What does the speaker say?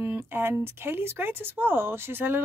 And Kaylee's great as well. She's her little